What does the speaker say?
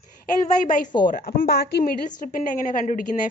LY by 4. അപ്പം ബാക്കി middle സ്ട്രിപ്പിന്റെ എങ്ങനെയാണ് കണ്ടുപിടിക്കുന്നത്?